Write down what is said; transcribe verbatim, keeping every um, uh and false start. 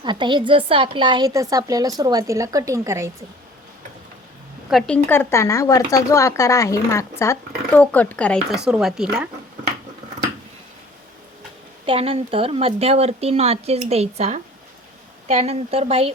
आता हे जसं आखलं आहे तसं आपल्याला सुरुवातीला कटिंग करायचं. कटिंग करताना वरचा जो आकार आहे मागचा तो कट करायचा सुरुवातीला. त्यानंतर मध्यावरती नॉचेस द्यायचा. त्यानंतर बाही.